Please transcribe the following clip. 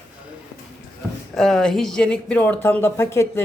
Hijyenik bir ortamda paketle.